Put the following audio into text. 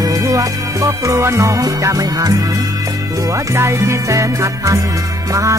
วก็กลัวน้องจะไม่หัน หัวใจที่แสนอัดอั้นมา